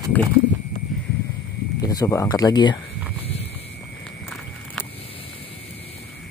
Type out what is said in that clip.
Oke, kita coba angkat lagi ya.